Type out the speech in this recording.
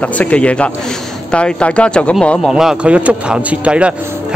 特色嘅嘢㗎。但係大家就咁望一望啦，佢嘅竹棚設計呢。